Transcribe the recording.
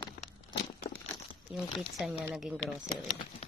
Yung pizza niya naging grocery.